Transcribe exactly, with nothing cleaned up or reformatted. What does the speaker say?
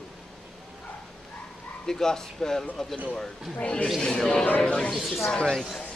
The Gospel of the Lord. Praise to you, Lord Jesus Christ.